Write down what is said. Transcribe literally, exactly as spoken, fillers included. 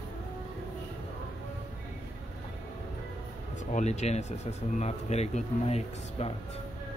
It's only Genesis. It's not very good mix, but.